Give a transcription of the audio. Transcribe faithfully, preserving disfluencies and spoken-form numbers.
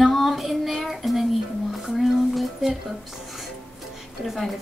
Nom in there, and then you can walk around with it. Oops. Gotta find a